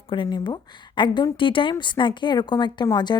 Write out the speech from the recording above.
করে নেব। একদম টি টাইম স্ন্যাকে এরকম একটা মজার।